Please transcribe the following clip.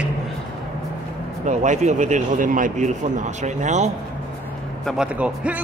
The wifey over there is holding my beautiful nos right now. So I'm about to go.